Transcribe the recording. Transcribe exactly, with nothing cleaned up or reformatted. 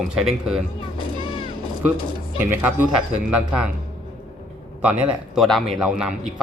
ผมใช้เด้ง turn ฟึบเห็นไหมครับ ดูแถบ turn ด้านข้าง ตอนนี้แหละตัว damage เรานำอีก